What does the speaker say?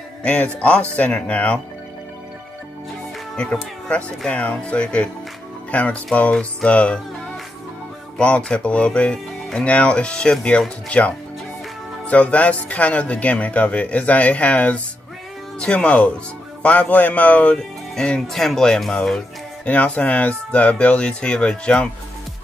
And it's off-centered now. You can press it down so you could kind of expose the ball tip a little bit. And now it should be able to jump. So that's kind of the gimmick of it, is that it has two modes, 5-blade mode and 10-blade mode. It also has the ability to either jump.